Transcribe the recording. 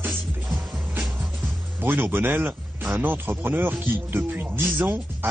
Bruno Bonnell, un entrepreneur qui, depuis 10 ans, a